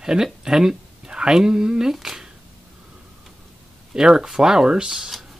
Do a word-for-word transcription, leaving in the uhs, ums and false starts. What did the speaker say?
Hen Hen Heinicke? Ereck Flowers.